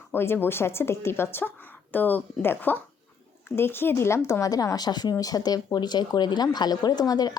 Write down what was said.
ওই যে বসে আছে, দেখতেই পাচ্ছ। তো দেখো, দেখিয়ে দিলাম তোমাদের, আমার শাশুড়ির সাথে পরিচয় করে দিলাম ভালো করে তোমাদের।